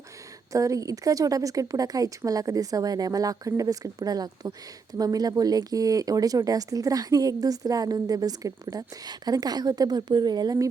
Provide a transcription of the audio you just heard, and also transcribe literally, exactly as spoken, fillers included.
तर इतका छोटा बिस्किट पुडा खायची मला कधी सवय नाही, मला अखंड बिस्किट पुडा लागतो. तर मम्मीला बोलले की एवढे छोटे असतील तर आणि एक दुसरा आणून दे बिस्किट पुडा, कारण काय होतं भरपूर वेळेला मी.